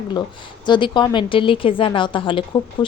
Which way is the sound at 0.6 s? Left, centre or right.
Centre.